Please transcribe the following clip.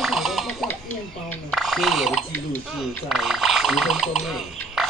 想说那个面包呢？所以我的记录是在10分钟内。